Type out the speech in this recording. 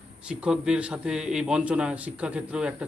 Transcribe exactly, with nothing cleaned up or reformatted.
শিক্ষকদের সাথে এই বঞ্চনা শিক্ষাক্ষেত্রেও একটা।